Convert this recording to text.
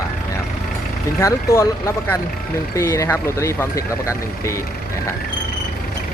นะครับ สินค้าทุกตัวรับประกัน 1 ปีนะครับโรตารี่ฟาร์มเทครับประกัน 1 ปีนะครับ